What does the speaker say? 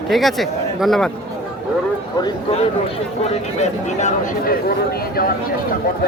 ঠিক আছে, ধন্যবাদ। গরু খরিদ করে রসিদ করে নেবেন, বিনা রসিদে গরু নিয়ে যাওয়ার চেষ্টা করবেন।